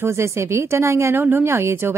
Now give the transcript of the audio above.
ထိုးစစ်ဆင်ပြီး တနိုင်ငံလုံးလွတ်မြောက်ရေးကြိုးပ